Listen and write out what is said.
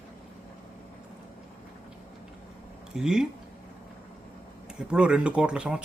ఇది ఎప్పుడో 2 కోట్ల సంవత్సరాలు.